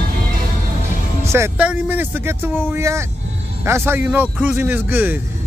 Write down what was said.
Said 30 minutes to get to where we at. That's how you know cruising is good.